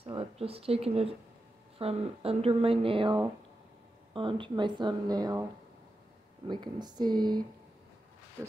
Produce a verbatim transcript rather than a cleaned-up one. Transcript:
So I've just taken it from under my nail onto my thumbnail, and we can see the